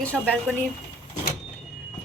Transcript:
সব ব্যালকনি।